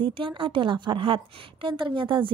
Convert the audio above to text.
Zidan adalah Farhad. Dan ternyata.